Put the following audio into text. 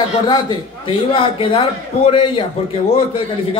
Acordate, te ibas a quedar por ella, porque vos te calificaste.